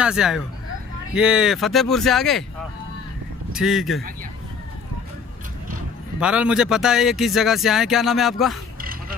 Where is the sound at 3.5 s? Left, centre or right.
Centre.